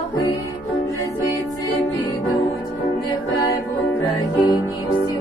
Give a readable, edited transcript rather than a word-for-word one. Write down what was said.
Вже звідси підуть, нехай в Україні всі.